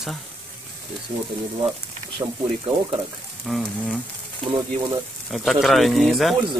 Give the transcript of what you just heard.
То есть вот они, два шампурика окорок. Угу. Многие его на Это крайние, да? используют.